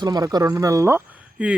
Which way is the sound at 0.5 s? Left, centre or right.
Right.